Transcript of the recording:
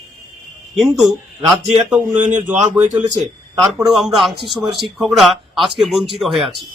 কিন্তু রাজ্যে এত উন্নয়নের জোয়ার বয়ে চলেছে, তারপরেও আমরা আংশিক সময়ের শিক্ষকরা আজকে বঞ্চিত হয়ে আছি।